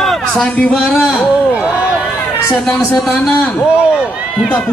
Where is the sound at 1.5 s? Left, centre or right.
Right.